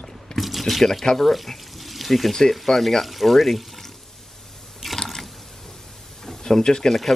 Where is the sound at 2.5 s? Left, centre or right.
Centre.